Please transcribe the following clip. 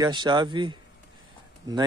A chave na